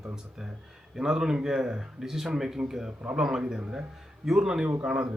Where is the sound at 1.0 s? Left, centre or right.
Centre.